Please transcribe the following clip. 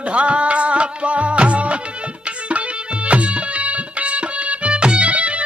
बुढ़ापा।